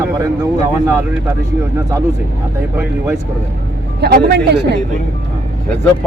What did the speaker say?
पर्यंत 9 गावांना ऑलरेडी प्रादेशिक योजना चालूच आहे. आता हे परत रिवाईज करत आहे. हे ऑगमेंटेशन आहे. ह्याचं.